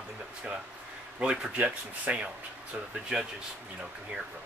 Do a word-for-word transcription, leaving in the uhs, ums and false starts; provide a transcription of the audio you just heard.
Something that's gonna really project some sound so that the judges, you know, can hear it really.